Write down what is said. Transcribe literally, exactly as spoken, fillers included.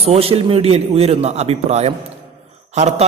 Social മീഡിയയിൽ ഉയരുന്ന അഭിപ്രായം. ഹർത്താൽ.